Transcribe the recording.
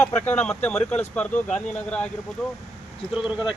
ಪ್ರಕರಣ ಮತ್ತೆ ಮರುಕಳಿಸಬಾರ್ದು. ಗಾಂಧಿನಗರ ಆಗಿರ್ಬೋದು, ಚಿತ್ರದುರ್ಗದ.